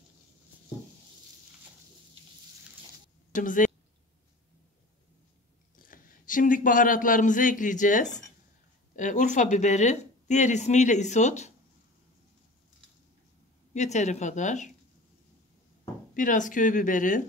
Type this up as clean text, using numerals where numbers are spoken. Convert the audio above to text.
Şimdi baharatlarımızı ekleyeceğiz. Urfa biberi, diğer ismiyle isot. Yeteri kadar. Biraz köy biberi.